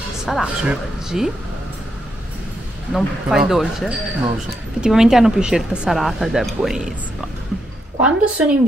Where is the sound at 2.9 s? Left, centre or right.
Centre.